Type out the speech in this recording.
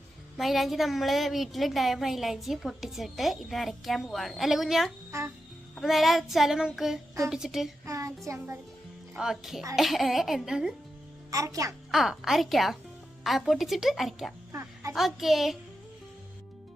മൈലാഞ്ചി നമ്മൾ വീട്ടിലുണ്ടായ മൈലാഞ്ചി പൊട്ടിച്ചിട്ട് ഇത് അരയ്ക്കാൻ പോവാണ് അല്ലേ കുഞ്ഞാ? അപ്പൊ നേരെ അരച്ചാലോ നമുക്ക് പൊട്ടിച്ചിട്ട്? ഓക്കെ, എന്താണ്? അരയ്ക്കാം. ആ, അരയ്ക്കാം. പൊട്ടിച്ചിട്ട് അരയ്ക്കാം. ഓക്കെ.